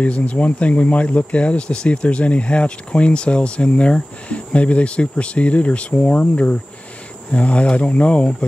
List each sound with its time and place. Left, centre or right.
0.0 s speech: left